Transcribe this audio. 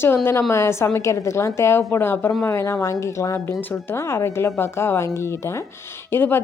வந்து நம்ம சமைக்கிறதுக்கெலாம் தேவைப்படும், அப்புறமா வேணால் வாங்கிக்கலாம் அப்படின்னு சொல்லிட்டு தான் அரை கிலோ பக்கா வாங்கிக்கிட்டேன். இது.